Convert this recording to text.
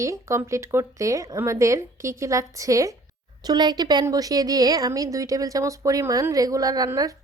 Complete করতে আমাদের কি কি লাগছে। চুলায় একটি প্যান বসিয়ে দিয়ে আমি 2 টেবিল চামচ পরিমাণ রেগুলার রান্নার